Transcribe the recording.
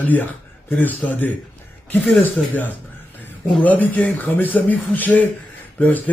שליח فرستاده. کی فرستاده است؟ اون רב ی که این חמץ می‌فروشه به واسطه.